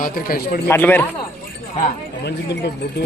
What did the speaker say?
అట్లా పేరు. మంచి.